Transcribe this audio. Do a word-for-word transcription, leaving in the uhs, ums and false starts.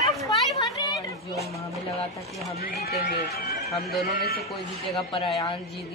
जो हमें लगा था कि हम ही जीतेंगे, हम दोनों में से कोई जीतेगा, पर अयान जीत।